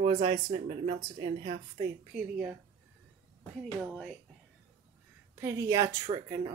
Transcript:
Was ice in it, but it melted in half the Pedialyte. Pediatric and